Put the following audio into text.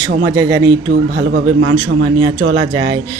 সমাজে জানি একটু ভালোভাবে মান সম্মান নিয়ে চলা যায়।